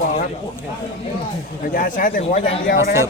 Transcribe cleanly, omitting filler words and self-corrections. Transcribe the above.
ครับ พญาใช้แต่หัวอย่างเดียวนะครับ